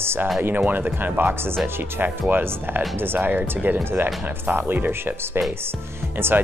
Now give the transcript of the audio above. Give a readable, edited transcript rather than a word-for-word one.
You know, one of the kind of boxes that she checked was that desire to get into that kind of thought leadership space. And so I